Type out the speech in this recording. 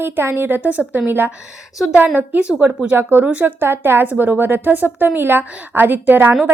त्यांनी रथसप्तमीला सुद्धा नक्कीच उघड पूजा करू शकता. त्याचबरोबर रथसप्तमीला आदित्य रानूबाई.